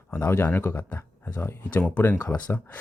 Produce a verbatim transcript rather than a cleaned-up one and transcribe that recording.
어, 나오지 않을 것 같다. 그래서 이 점 오 뿌려는 가봤어.